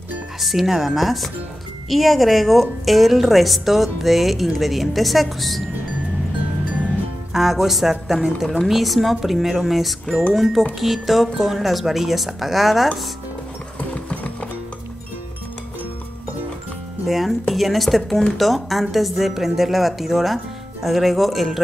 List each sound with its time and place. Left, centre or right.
0.4 s a woman's voice: centre
7.3 s a woman's voice: centre
13.7 s clip-clop: left
17.0 s a woman's voice: centre